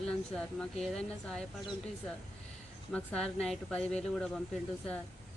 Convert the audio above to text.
Sir మాకు ఏదైనా సహాయపడి ఉంటే సార్. మాకు సార్ నైట్ 10,000 కూడా పంపిండు సార్.